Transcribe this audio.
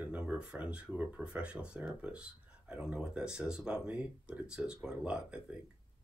A number of friends who are professional therapists. I don't know what that says about me, but it says quite a lot, I think.